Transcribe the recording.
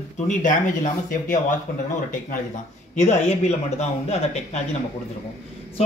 துணி டேமேஜ் இல்லாமல் சேஃப்டியாக வாஷ் பண்ணுறதுனா ஒரு டெக்னாலஜி தான் இது. ஐஎஃப்பியில் மட்டும் தான் உண்டு. அந்த டெக்னாலஜி நம்ம கொடுத்துருக்கோம். ஸோ.